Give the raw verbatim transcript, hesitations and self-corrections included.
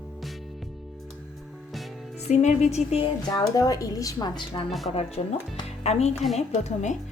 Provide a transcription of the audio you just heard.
সিমের বিচি দিয়ে জাল দেওয়া ইলিশ মাছ রান্না করার জন্য আমি এখানে প্রথমে